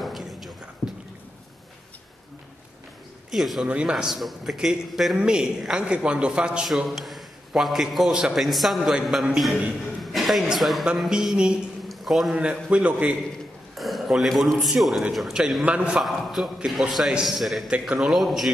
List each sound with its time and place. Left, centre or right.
0.0 s a sound: centre
0.8 s a sound: centre
3.3 s speech: centre
3.6 s a man's voice: centre
3.9 s a man's voice: centre
11.9 s a sound: centre
12.4 s a man's voice: centre
13.7 s a man's voice: centre
16.1 s speech: centre